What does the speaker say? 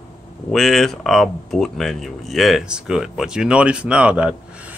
With a boot menu. Yes, good. But you notice now that